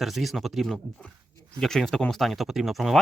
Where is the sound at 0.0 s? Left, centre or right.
Centre.